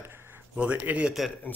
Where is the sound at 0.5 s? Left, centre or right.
Right.